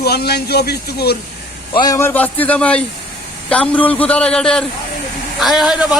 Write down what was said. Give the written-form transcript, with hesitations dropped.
Online যে office টুকুর ওই আমার বাস্তি জামাই কামরুল গুদারাঘাটের আয় হায়।